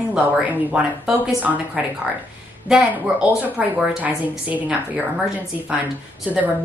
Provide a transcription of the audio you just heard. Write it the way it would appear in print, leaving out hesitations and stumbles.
Lower, and we want to focus on the credit card. Then we're also prioritizing saving up for your emergency fund so the